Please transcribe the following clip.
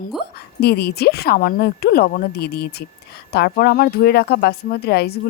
দিয়ে দিয়েছি, সামান্য একটু লবণও দিয়ে দিয়েছি। তারপর আমার ধুয়ে রাখা বাসমতি রাইসগুলো।